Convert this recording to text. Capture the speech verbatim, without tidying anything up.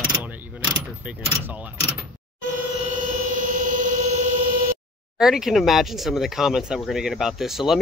up on it even after figuring this all out. I already can imagine some of the comments that we're gonna get about this, so let me